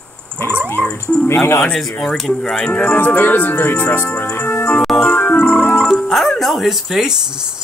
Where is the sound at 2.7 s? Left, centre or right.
Left.